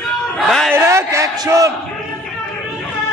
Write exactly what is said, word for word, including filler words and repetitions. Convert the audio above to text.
Direct action.